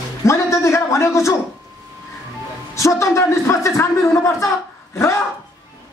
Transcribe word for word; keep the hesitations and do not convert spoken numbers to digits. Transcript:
मैले त्यतिखेर भनेको छु, स्वतन्त्र निष्पक्ष छानबिन हुनुपर्छ र।